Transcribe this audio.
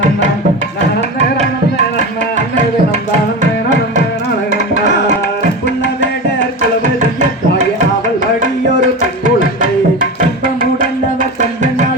புள்ள வேடர் குலவதிய தாயே அவள் வழியொரு பெண் குழந்தை இன்பமுடன் அவர் கொஞ்ச நாள்.